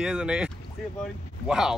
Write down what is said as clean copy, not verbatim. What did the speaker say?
Isn't he? See you, buddy. Wow.